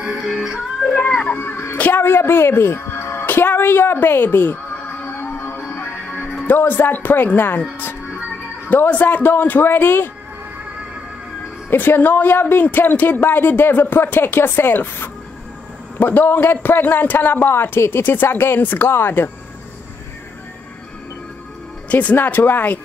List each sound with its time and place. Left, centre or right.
0.0 s music: centre
1.3 s a woman's voice: left
4.8 s music: left
6.4 s speech: left
8.6 s speech: left
9.3 s speech: left
11.7 s speech: left
21.8 s speech: left
22.1 s speech: left